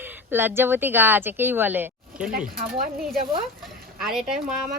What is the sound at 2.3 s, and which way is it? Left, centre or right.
Speech, right.